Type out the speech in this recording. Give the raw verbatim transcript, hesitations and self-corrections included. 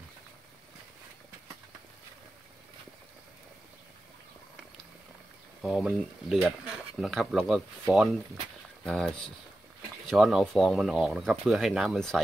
พอมันเดือดนะครับเราก็ฟ้อน ช้อนเอาฟองมันออกนะครับเพื่อให้น้ำมันใส